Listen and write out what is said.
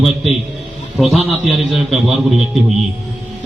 Guribatte, prodhan hatiyar ijebe bebohar guribatte hoye.